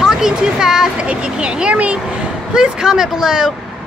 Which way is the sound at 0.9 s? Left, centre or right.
Right.